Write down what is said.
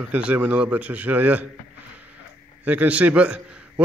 I can zoom in a little bit to show you. You can see, but